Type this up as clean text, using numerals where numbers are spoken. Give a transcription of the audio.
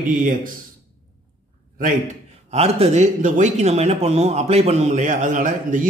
Dx, right. அடுத்தது இந்த ஒய்க்கு நம்ம என்ன பண்ணணும்? அப்ளை பண்ணணும் இல்லையா? அதனால இந்த.